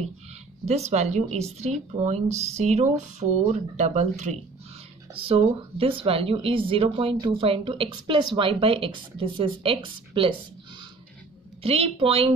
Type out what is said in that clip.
This value is 3.0433. So this value is 0.25 into x plus y by x. This is x plus 3.